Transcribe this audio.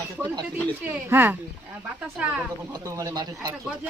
সলতে তিনটে। হ্যাঁ। বাতাসা। তখন কত মানে মাঠে একটা গজা।